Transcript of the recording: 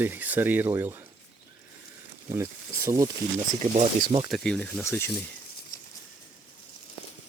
Серії Royal. Вони солодкі, наскільки багатий смак такий у них насичений.